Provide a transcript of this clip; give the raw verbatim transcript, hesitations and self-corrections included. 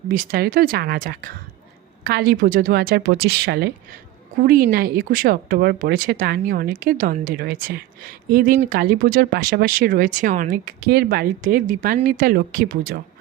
বিস্তারিত জানা যাক। কালী পুজো দু হাজার পঁচিশ সালে কুড়ি না একুশে অক্টোবর পড়েছে তা নিয়ে অনেকে দ্বন্দ্বে রয়েছে। এই দিন কালী পুজোর পাশাপাশি রয়েছে অনেকের বাড়িতে দীপান্বিতা লক্ষ্মী পুজো।